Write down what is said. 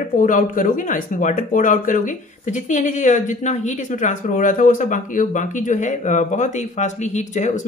पोर out करोगे ना, इसमें water pour out करोगे तो जितनी एनर्जी, जितना हीट इसमें ट्रांसफर हो रहा था वो सब बाकी जो है बहुत ही फास्टली हीट जो है उसमें।